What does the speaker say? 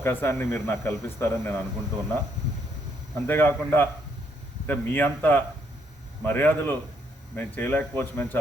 అవకాశాన్ని మీరు నాకు కల్పిస్తారని నేను అనుకుంటూ ఉన్నా. అంతేకాకుండా అంటే మీ అంత మర్యాదలు మేము చేయలేకపోవచ్చు, మేము.